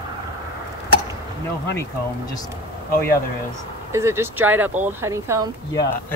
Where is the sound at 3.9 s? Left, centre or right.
Centre.